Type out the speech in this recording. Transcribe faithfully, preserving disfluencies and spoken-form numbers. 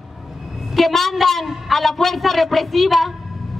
Que mandan a la fuerza represiva.